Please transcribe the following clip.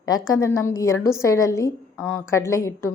ಯಾಕಂದರೆ ನಮಗೆ ಎರಡು ಸೈಡಲ್ಲಿ ಕಡಲೆ ಹಿಟ್ಟು.